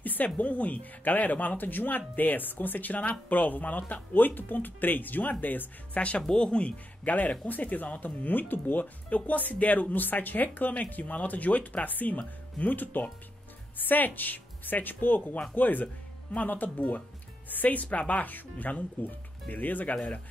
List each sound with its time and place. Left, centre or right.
0.0 s speech: left
7.1 s speech: left